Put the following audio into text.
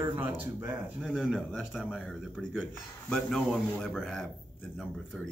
They're not too bad. No, no, no. Last time I heard, they're pretty good. But no one will ever have the number 30.